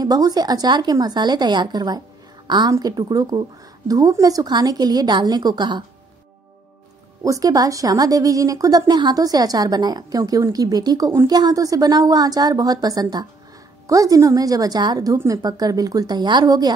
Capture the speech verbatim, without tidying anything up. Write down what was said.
बहू से अचार के मसाले तैयार करवाए। आम के टुकड़ों को धूप में सुखाने के लिए डालने को कहा। उसके बाद श्यामा देवी जी ने खुद अपने हाथों से अचार बनाया, क्योंकि उनकी बेटी को उनके हाथों से बना हुआ अचार बहुत पसंद था। कुछ दिनों में जब अचार धूप में पककर बिल्कुल तैयार हो गया।